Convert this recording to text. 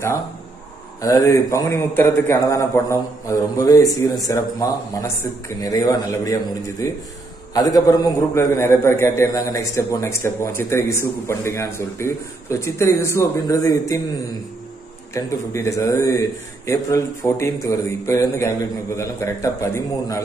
தான். அதாவது பங்குனி உத்தரத்துக்கு அன்னதானம் பண்ணோம். அது ரொம்பவே சீரும் சிறப்புமா மனசுக்கு நிறைவா நல்லபடியா முடிஞ்சுது. அதுக்கப்புறமும் குரூப்ல இருக்க நிறைய பேர் கேட்டே இருந்தாங்க, நெக்ஸ்ட் ஸ்டெப்போ நெக்ஸ்ட் ஸ்டெப்போ சித்திரை விசுவுக்கு பண்றீங்கன்னு சொல்லிட்டு. ஸோ சித்திரை விசு அப்படின்றது within 10 to 15 days, அதாவது ஏப்ரல் 14 வருது. இப்போ இருந்து கால்குலேட் பண்ணி பார்த்தாலும் கரெக்டாக 13 நாள்.